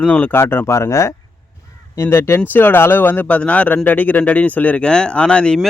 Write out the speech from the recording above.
உங்களுக்கு காட்டுறேன் பாருங்கள். இந்த டென்சிலோட அளவு வந்து பார்த்தீங்கன்னா 2 அடிக்கு 2 அடின்னு சொல்லியிருக்கேன். ஆனால் இந்த இமேஜ்.